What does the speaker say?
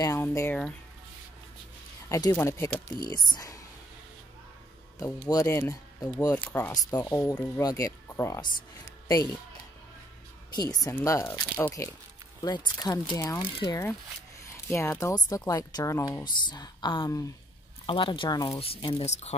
Down there. I do want to pick up these. The wood cross, the old rugged cross. Faith, peace, and love. Okay, let's come down here. Yeah, those look like journals. A lot of journals in this car.